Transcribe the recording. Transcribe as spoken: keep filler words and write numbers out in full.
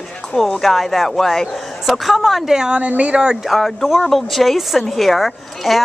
Cool guy that way. So come on down and meet our, our adorable Jason here. And